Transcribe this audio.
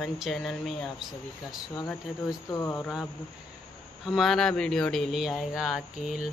Channel में आप सभी का स्वागत है दोस्तों। और अब हमारा वीडियो डेली आएगा। अकेल।